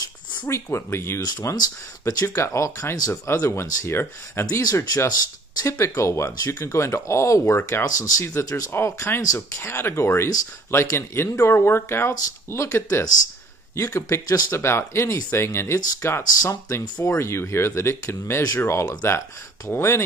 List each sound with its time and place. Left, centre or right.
0.5 s speech: left
4.6 s speech: left
5.8 s speech: left
8.4 s speech: left
8.7 s speech: left
14.2 s speech: left
14.5 s speech: left